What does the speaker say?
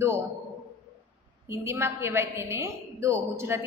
દો. હિન્દીમાં કહેવાય તેને દો, ગુજરાતી.